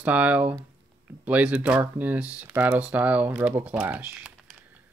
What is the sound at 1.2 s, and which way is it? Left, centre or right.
Speech, centre.